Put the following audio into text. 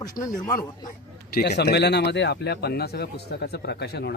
प्रश्न निर्माण होत नाही. या ठीक आहे. संमेलनामध्ये आपल्या 50व्या पुस्तकाचं प्रकाशन होणार.